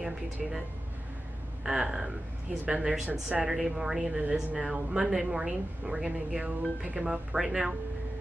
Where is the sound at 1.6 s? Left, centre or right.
Centre.